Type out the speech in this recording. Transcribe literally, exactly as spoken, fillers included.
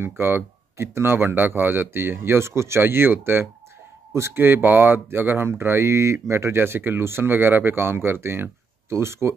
का कितना वंडा खा जाती है या उसको चाहिए होता है। उसके बाद अगर हम ड्राई मैटर जैसे कि लूसन वगैरह पे काम करते हैं तो उसको।